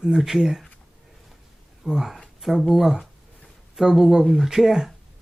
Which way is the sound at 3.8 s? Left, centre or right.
Centre.